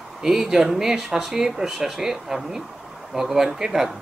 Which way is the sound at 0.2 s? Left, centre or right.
Centre.